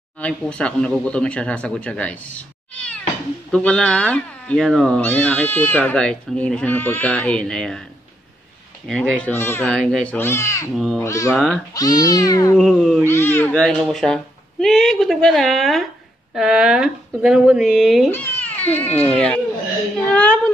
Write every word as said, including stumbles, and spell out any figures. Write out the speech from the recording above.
Aking pusa, kung nagugutom na siya, sasagot siya guys. Ito pala, ah. Yan o. Yan aking pusa guys. Nanghihingi siya ng pagkain. Ayan. Ayan guys, oh, pagkain guys, oh. Oh, di ba? Uy, di ba guys? Ano mo siya? Ni, gutom ka na? Ah, gutom ka na mo ni? Oh, yan. Ah,